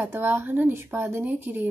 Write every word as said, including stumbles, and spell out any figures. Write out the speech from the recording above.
රථවාහන නිෂ්පාදනය කිරීම.